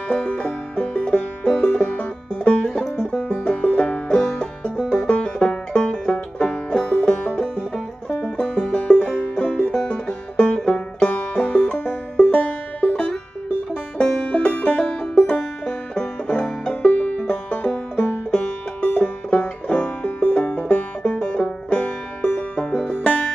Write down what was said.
(no speech)